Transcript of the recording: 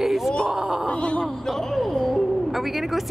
Baseball. Oh, no. Are we going to go see